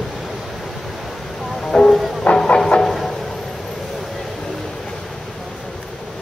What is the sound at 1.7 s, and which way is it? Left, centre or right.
Music, centre.